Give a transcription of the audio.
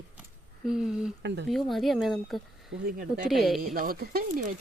അയ്യോ മതി അമ്മേ, നമുക്ക് ഒത്തിരിയായി. നമുക്ക് ഇനി.